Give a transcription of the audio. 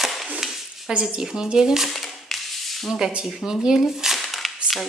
Позитив недели, негатив недели, совет.